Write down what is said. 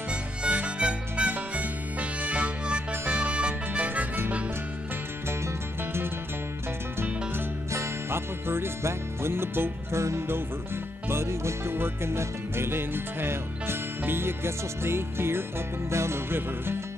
Papa hurt his back when the boat turned over. Buddy went to working at the mill in town. Me, I guess I'll stay here up and down the river.